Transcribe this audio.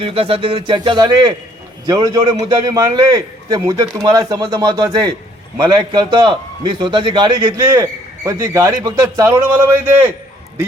विकास अधिकारी चर्चा झाली. जेवढे जेवढे मुद्दे आम्ही मांडले ते मुद्दे तुम्हाला समजणं महत्वाचे आहे. मला एक कळतं, मी स्वतःची गाडी घेतली, पण ती गाडी फक्त चालवणं मला माहिती आहे.